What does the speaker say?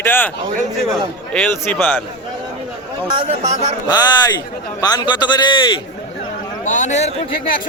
এটা এলসি পান। ভাই, পান কত করে? পানের ঠিক না।